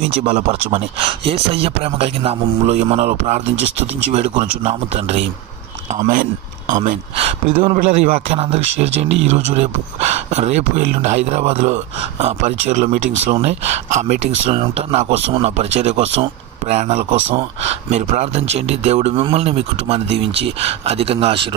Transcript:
దీవించి బలపరచమని యేసయ్య ప్రేమ కలిగిన నామములో ఈ మనలో ప్రార్థించి స్తుతించి వేడుకొనుచున్నాము తండ్రి, ఆమేన్, ఆమేన్. ప్రియదేవుని బిడ్డలారా, ఈ వాక్యాన్ని అందరికీ షేర్ చేయండి. ఈరోజు రేపు ఎల్లుండి హైదరాబాద్లో పరిచర్యలో మీటింగ్స్లో ఉన్నాయి. ఆ మీటింగ్స్లో ఉంటాను. నా కోసం, నా పరిచర్య కోసం, ప్రయాణాల కోసం మీరు ప్రార్థన చేయండి. దేవుడు మిమ్మల్ని, మీ కుటుంబాన్ని దీవించి అధికంగా ఆశీర్వదించారు.